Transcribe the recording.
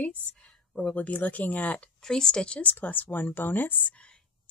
Where we'll be looking at 3 stitches plus 1 bonus.